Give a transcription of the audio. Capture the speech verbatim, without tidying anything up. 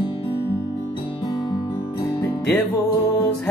The devil's